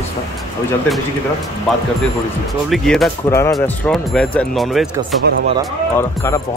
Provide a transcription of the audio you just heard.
अभी चलते हैं नीचे की तरफ, बात करते हैं थोड़ी सी। पब्लिक ये था Khurana restaurant, veg and non veg का सफ़र हमारा, और खाना बहुत।